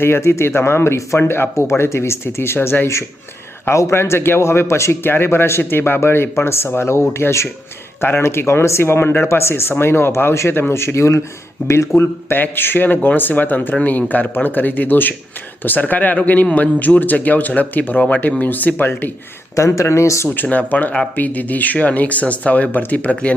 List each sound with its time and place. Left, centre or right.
0.0 s speech: left
11.9 s speech: left
19.5 s speech: left
20.2 s speech: left